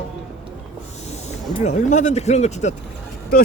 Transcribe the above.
우리는 얼마든지 그런 거 진짜.